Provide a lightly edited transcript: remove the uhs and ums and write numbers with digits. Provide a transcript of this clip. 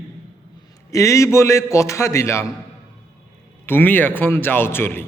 এই বলে কথা দিলাম, তুমি এখন যাও চলি।